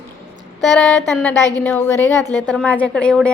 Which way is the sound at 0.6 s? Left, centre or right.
Centre.